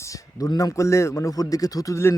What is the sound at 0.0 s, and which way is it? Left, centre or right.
A man's voice, left.